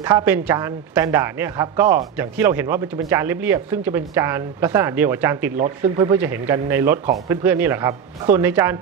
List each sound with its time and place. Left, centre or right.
0.0 s a woman's voice: centre